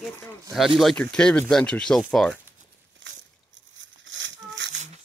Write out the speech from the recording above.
How do you like your cave adventure so far?